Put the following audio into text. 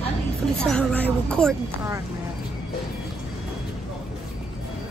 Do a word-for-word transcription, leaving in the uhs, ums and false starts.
Finna tell her right recording. All right, man.